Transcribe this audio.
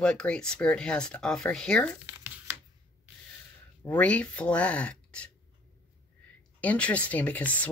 What Great Spirit has to offer here. Reflect. Interesting, because